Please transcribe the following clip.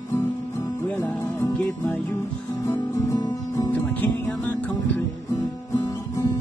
Well, I gave my youth to my king and my country.